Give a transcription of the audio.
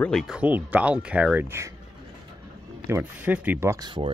Really cool doll carriage. They went 50 bucks for